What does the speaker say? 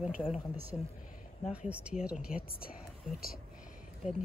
Eventuell noch ein bisschen nachjustiert und jetzt werden